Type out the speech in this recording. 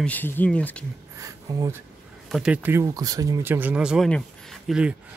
Сигининскими. Вот. По 5 переулков с одним и тем же названием. Или